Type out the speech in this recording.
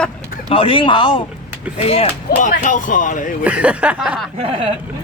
เผาทิ้งเผาไอ้เหี้ย รอดเข้าคอเลยไอ้เว้ย